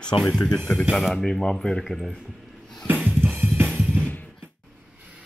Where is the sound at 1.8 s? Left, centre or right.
Centre.